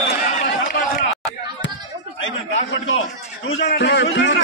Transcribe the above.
అయిపోయింది, బ్లాక్ పట్టుకో.